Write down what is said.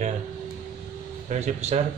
Ya, masih besar.